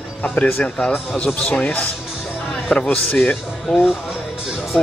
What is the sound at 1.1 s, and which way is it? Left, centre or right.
Speech, left.